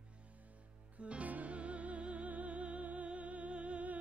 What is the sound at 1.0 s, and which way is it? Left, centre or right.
Music, right.